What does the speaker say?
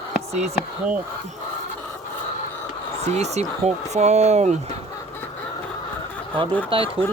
46 46 ฟอง ขอดูใต้ถุน